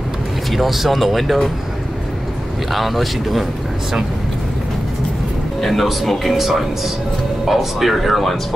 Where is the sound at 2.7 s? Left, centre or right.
Centre.